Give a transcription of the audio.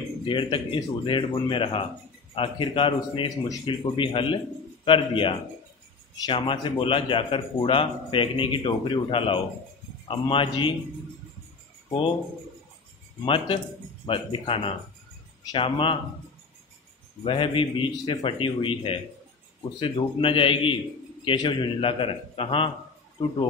देर तक इस उधेड़-बुन में रहा। आखिरकार उसने इस मुश्किल को भी हल कर दिया। श्यामा से बोला, जाकर कूड़ा फेंकने की टोकरी उठा लाओ, अम्मा जी को मत दिखाना। श्यामा, वह भी बीच से फटी हुई है, उससे धूप न जाएगी। केशव झुंझलाकर, कहाँ? तू।